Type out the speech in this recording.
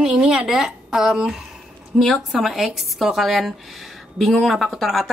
Ini ada milk sama eggs. Kalau kalian bingung kenapa aku taruh atas.